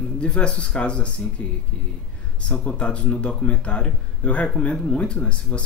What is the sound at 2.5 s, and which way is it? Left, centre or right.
Speech, centre.